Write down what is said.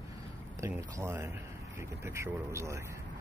thing to climb, if you can picture what it was like.